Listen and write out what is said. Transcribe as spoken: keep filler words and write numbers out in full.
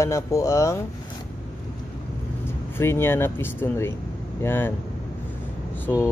Na po ang free niya na piston ring. Yan. So,